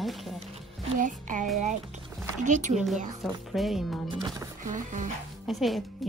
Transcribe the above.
Like it. Yes, I like it. Get You look so pretty, Mommy. I say.